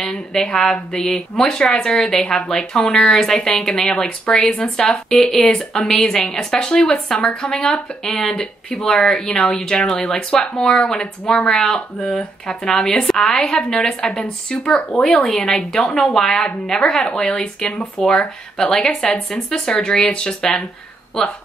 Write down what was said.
They have the moisturizer, they have like toners, I think, and they have like sprays and stuff. It is amazing, especially with summer coming up and people are, you know, you generally like sweat more when it's warmer out, the Captain Obvious. I have noticed I've been super oily and I don't know why. I've never had oily skin before, but like I said, since the surgery, it's just been ugh,